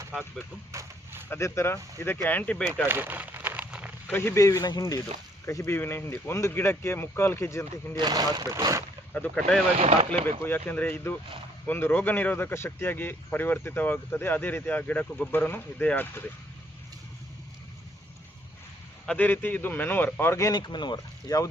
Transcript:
ಹಾಕಬೇಕು. ಅದೇ ಥರ ಇದಕ್ಕೆ ಆ್ಯಂಟಿಬಯೋಟಿಕ್ ಆಗಿ ಕಹಿಬೇವಿನ ಹಿಂಡಿ, ಇದು ಕಹಿಬೇವಿನ ಹಿಂಡಿ ಒಂದು ಗಿಡಕ್ಕೆ 3/4 kg ಅಂತ ಹಿಂಡಿಯನ್ನು ಹಾಕಬೇಕು. ಅದು ಕಡ್ಡಾಯವಾಗಿ ಹಾಕಲೇಬೇಕು. ಯಾಕೆಂದರೆ ಇದು ಒಂದು ರೋಗ ನಿರೋಧಕ ಶಕ್ತಿಯಾಗಿ ಪರಿವರ್ತಿತವಾಗುತ್ತದೆ. ಅದೇ ರೀತಿ ಆ ಗಿಡಕ್ಕೂ ಗೊಬ್ಬರನು ಇದೇ ಆಗ್ತದೆ. ಅದೇ ರೀತಿ ಇದು ಮೆನುವರ್, ಆರ್ಗ್ಯಾನಿಕ್ ಮೆನುವರ್ ಯಾವುದೇ.